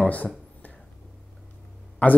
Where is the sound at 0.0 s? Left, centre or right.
Left.